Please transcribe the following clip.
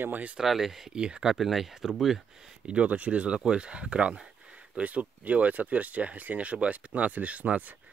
Магистрали и капельной трубы идет вот через вот такой кран. То есть тут делается отверстие, если я не ошибаюсь, 15 или 16.